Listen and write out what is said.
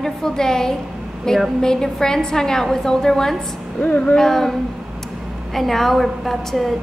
Wonderful day. Made new friends, hung out with older ones. And now we're about to